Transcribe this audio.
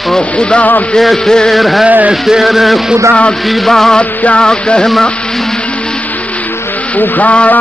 खुदा के शेर है, शेर खुदा की बात क्या कहना। उखाड़ा।